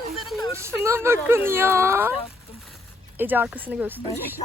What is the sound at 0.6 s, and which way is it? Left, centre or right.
Speech, centre.